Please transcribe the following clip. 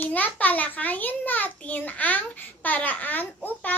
Talakayin natin ang paraan upang